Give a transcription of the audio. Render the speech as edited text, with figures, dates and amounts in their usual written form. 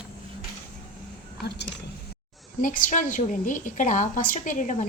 Of చేసే. Next రోజు చూడండి, ఇక్కడ ఫస్ట్ పీరియడ్లో మనం.